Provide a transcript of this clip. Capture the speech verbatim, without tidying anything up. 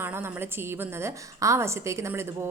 നമ്മൾ ചീവുന്നത് ആ വശത്തേക്ക് നമ്മൾ ഇതുപോലെ.